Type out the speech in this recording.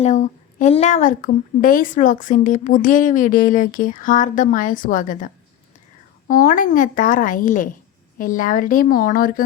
Hello, എല്ലാവർക്കും days വ്ളോഗ്സിന്റെ പുതിയൊരു വീഡിയോയിലേക്ക് ഹാർദമായ സ്വാഗതം. ഓണം ഇങ്ങെത്താറായില്ലേ? എല്ലാവരുടെയും ഓണമൊരുക്കം.